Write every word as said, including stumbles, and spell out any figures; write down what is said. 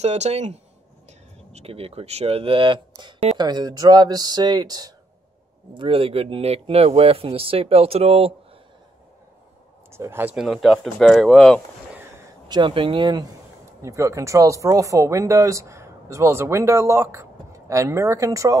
thirteen. Just give you a quick show there. Coming to the driver's seat, really good nick, no wear from the seatbelt at all. So it has been looked after very well. Jumping in, you've got controls for all four windows, as well as a window lock and mirror control.